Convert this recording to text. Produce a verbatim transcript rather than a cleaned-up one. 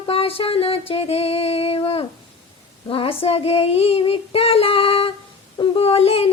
पाषाणाचे देव. घास घेई विठ्ठला बोले.